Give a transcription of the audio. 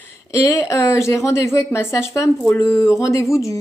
Et j'ai rendez-vous avec ma sage-femme pour le rendez-vous du